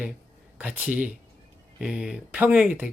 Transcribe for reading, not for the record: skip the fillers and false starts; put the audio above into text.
같이 평행이 되게.